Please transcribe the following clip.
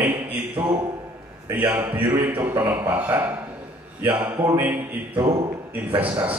Itu yang biru itu penempatan, yang kuning itu investasi.